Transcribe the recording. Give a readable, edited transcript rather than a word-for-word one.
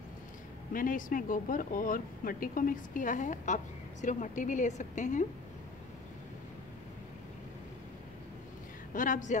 मैंने इसमें गोबर और मिट्टी को मिक्स किया है, आप सिर्फ मिट्टी भी ले सकते हैं। अगर आप ज़्यादा